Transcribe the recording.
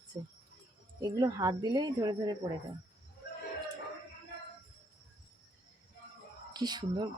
এগুলো হাত দিলেই ধরে ধরে পড়ে যায়। কি সুন্দর।